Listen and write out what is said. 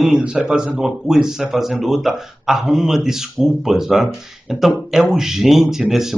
indo, sai fazendo uma coisa, sai fazendo outra, arruma desculpas, né? Então, é urgente nesse